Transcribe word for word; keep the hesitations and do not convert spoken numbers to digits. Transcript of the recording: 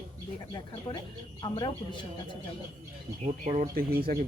দেখার পরে আমরাও পুলিশের কাছে যাব। ভোট পরবর্তী হিংসাকে।